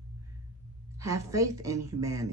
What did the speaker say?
Have faith in humanity.